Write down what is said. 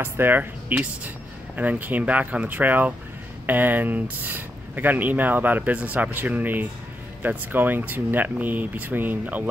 There east and then came back on the trail, and I got an email about a business opportunity that's going to net me between